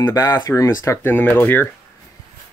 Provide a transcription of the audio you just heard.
And the bathroom is tucked in the middle here.